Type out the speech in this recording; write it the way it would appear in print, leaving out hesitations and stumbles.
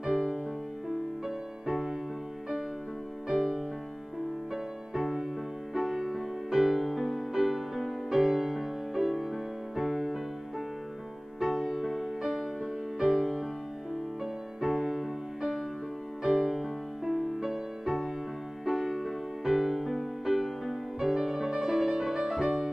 (no speech)